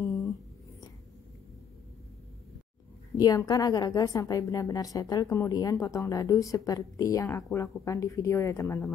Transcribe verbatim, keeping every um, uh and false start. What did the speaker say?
Diamkan agar-agar sampai benar-benar settle, kemudian potong dadu seperti yang aku lakukan di video ya teman-teman.